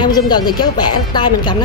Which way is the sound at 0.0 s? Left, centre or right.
Centre.